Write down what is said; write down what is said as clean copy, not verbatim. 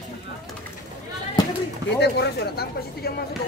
Kita kurang sudah tampa situ, jang masuk.